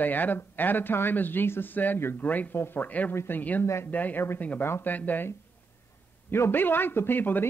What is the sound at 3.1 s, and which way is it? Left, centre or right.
Speech, left.